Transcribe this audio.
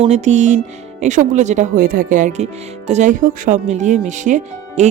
2:45 এইসবগুলো যেটা হয়ে থাকে আর কি। তো যাই হোক, সব মিলিয়ে মিশিয়ে এই।